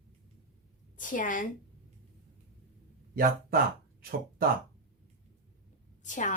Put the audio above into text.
钱。 얕다, 좁다. 墙。